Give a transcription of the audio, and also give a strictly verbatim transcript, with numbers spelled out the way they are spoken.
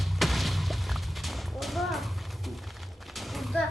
Baba. Burada.